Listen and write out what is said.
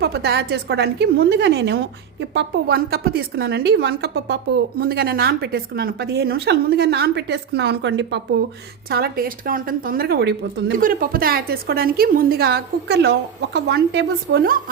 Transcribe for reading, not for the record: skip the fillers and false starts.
పప్పు తయారు చేసుకోవడానికి ముందుగా నేను ఈ పప్పు 1 కప్పు తీసుకున్నానండి. 1 కప్పు పప్పు ముందుగానే నానబెట్టేసుకున్నాను. 15 నిమిషాలు ముందుగా నానబెట్టేసుకున్నాం అనుకోండి, పప్పు చాలా టేస్ట్గా ఉంటుంది, తొందరగా ఉడిపోతుంది. కూర పప్పు తయారు చేసుకోవడానికి ముందుగా కుక్కర్లో ఒక 1 టేబుల్ స్పూను